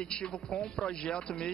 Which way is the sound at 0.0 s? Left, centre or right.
Left.